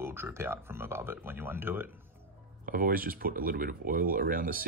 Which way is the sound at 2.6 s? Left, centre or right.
Right.